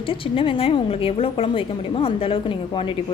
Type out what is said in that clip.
சின்ன வெங்காயம் உங்களுக்கு எவ்வளோ குழம்பு வைக்க முடியுமோ அந்த அளவுக்கு நீங்கள் குவான்டிட்டி.